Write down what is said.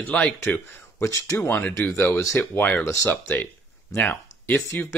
Like to. What you do want to do, though, is hit wireless update. Now, if you've been